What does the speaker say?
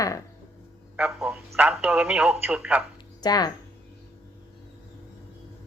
ครับผมสามตัวก็มีหกชุดครับ จ้า